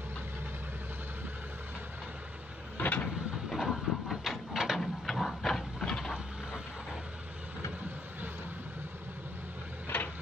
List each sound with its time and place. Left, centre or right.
2.8 s vehicle: left
3.4 s a sound: centre
4.7 s printer: centre